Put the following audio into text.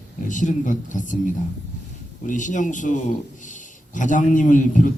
실은 것 같습니다. 우리 신영수 과장님을 비롯.